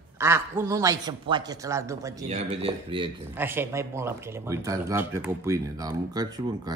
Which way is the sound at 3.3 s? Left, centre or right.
Centre.